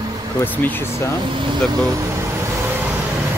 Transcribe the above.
К 8 часам это был.